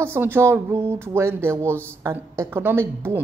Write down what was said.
Obasanjo ruled when there was an economic boom.